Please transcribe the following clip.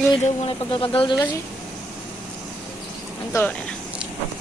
Udah mulai pegel-pegel juga sih. Mantul ya.